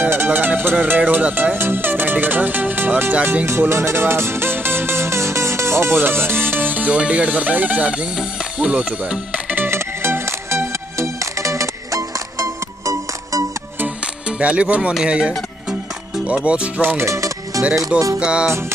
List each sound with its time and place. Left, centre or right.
0.0 s speech: right
3.4 s music: right
9.7 s music: right
14.4 s speech: centre
16.4 s speech: centre
16.8 s music: right
18.2 s speech: centre